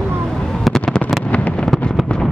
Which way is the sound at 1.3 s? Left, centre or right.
Left.